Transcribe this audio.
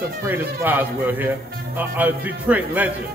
Freitas Boswell here, a Detroit legend.